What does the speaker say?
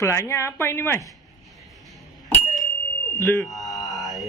Sebelahnya apa ini, Mas? Lu. Ah,